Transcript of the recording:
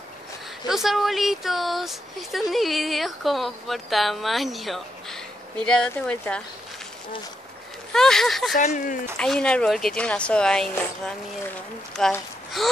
Los arbolitos están divididos como por tamaño. Mirá, date vuelta. Hay un árbol que tiene una soga y nos da miedo. Va.